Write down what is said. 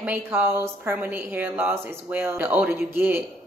May cause permanent hair loss as well. The older you get,